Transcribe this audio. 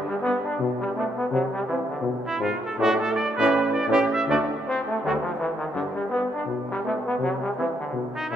(no speech)